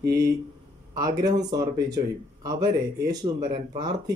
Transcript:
ഈ ആഗ്രഹം സമർപ്പിക്കുകയും അവരെ യേശു തമ്പുരാൻ.